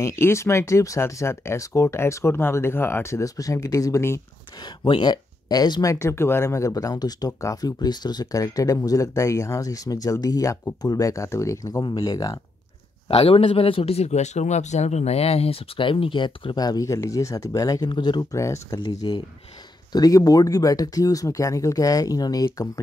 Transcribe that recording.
S माई trip साथ ही साथ escort में आपने देखा 8 से 10% की तेज़ी बनी। वहीं एस माई ट्रिप के बारे में अगर बताऊं तो स्टॉक काफ़ी ऊपरी स्तर से करेक्टेड है। मुझे लगता है यहाँ से इसमें जल्दी ही आपको पुल बैक आते हुए देखने को मिलेगा। आगे बढ़ने से पहले छोटी सी रिक्वेस्ट करूंगा, आप चैनल पर नए आए हैं, सब्सक्राइब नहीं किया है तो कृपया अभी कर लीजिए, साथ ही बेल आइकन को जरूर प्रेस कर लीजिए। तो देखिए बोर्ड की बैठक थी, उसमें क्या निकल के आया, इन्होंने एक कंपनी।